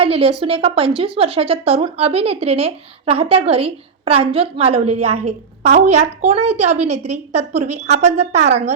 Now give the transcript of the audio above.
आलेली असून एका 25 वर्षाच्या तरुण अभिनेत्रीने राहत्या घरी प्राणज्योत मालवलेली आहे. पाहूयात कोण आहे ती अभिनेत्री. तत्पूर्वी आपण जर तारांगण.